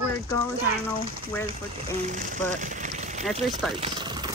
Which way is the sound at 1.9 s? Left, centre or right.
Right.